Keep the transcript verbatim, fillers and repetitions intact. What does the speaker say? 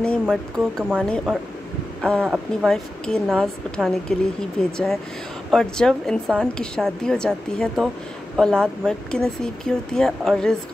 ने मर्द को कमाने और आ, अपनी वाइफ के नाज उठाने के लिए ही भेजा है। और जब इंसान की शादी हो जाती है तो औलाद मर्द के नसीब की होती है और रिज़्क़।